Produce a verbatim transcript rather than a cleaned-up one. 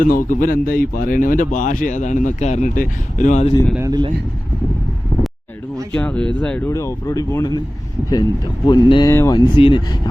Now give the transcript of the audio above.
നോക്കുമ്പോൾ എന്താ ഈ പറയണേ, ഇവന്റെ ഭാഷ ഏതാണെന്നൊക്കെ അറിഞ്ഞിട്ട് ഒരുമാതിരി സീനുണ്ട്. കണ്ടില്ലേ? സൈഡ് നോക്കിയാ ഏത് സൈഡ് കൂടി ഓഫ് റോഡിൽ പോകണെന്ന്. എന്റെ പൊന്നെ, വൻ സീന്.